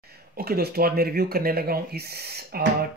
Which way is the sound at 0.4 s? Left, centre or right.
Right.